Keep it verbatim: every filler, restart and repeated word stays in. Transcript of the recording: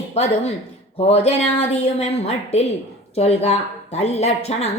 Pathum ഭോജനാദിയുമെമ്മട്ടിൽ ചൊൽക തല്ലക്ഷണം.